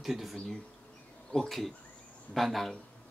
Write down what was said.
Est devenu ok, banal.